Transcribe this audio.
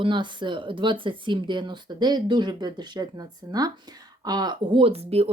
У нас 27,99, дуже бюджетна ціна. А Готсбі.